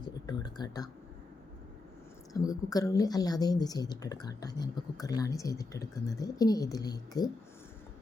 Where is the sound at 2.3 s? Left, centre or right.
Centre.